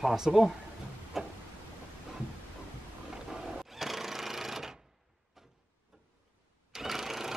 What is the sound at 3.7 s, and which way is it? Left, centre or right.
Jackhammer, centre.